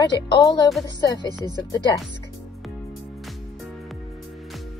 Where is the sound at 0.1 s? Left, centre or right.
Centre.